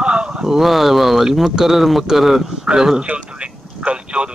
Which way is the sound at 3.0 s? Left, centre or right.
Right.